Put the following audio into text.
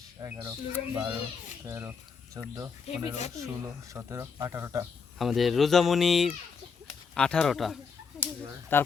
11, 12, 13, 14, 15, 16, 17, 18টা। আমাদের রোজামণি 18টা। তার।